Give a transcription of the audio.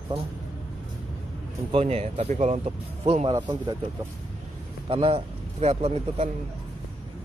Infonya ya, tapi kalau untuk full marathon tidak cocok karena triathlon itu kan.